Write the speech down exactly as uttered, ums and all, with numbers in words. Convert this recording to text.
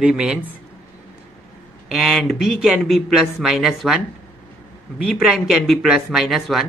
Remains, and B can be plus minus one, B prime can be plus minus one.